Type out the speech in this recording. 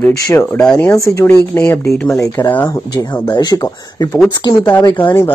Show diarrhoea से जुड़ी एक नई अपडेट में लेकर आया हूं। जी हां दर्शकों, रिपोर्ट्स के मुताबिक आने